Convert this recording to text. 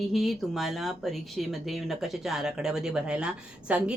ही तुम्हाला परीक्षेमध्ये नकाशाच्या आराखड्यामध्ये भरायला सांगितलं.